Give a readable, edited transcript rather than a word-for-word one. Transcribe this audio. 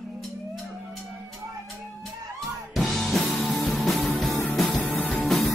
(no speech)